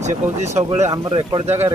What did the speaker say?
ସେ କହୁଛି ସବୁବେଳେ ଆମ ରେକର୍ଡ ଜାଗାରେ।